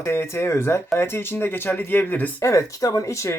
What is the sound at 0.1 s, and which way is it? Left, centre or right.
Speech, left.